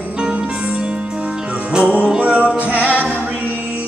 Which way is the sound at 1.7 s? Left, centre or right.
Right.